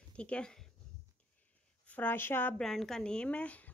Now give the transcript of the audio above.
ठीक है, फ्राशा ब्रांड का नेम है।